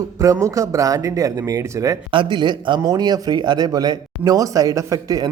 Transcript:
പ്രമുഖ ബ്രാൻഡിന്റെ ആയിരുന്നു മേടിച്ചത്. അതിൽ അമോണിയ ഫ്രീ, അതേപോലെ no side effect.